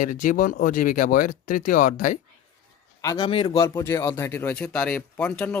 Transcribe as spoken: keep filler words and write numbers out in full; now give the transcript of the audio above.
জীবন ও জীবিকা বইয়ের তৃতীয় অধ্যায় আগামীর গল্প যে অধ্যায়টি রয়েছে তার এই পঞ্চান্ন।